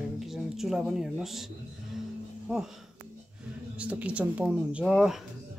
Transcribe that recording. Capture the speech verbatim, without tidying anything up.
Kitchen चुल्हा पनि हेर्नुहोस् हो, यस्तो किचन पाउनुहुन्छ।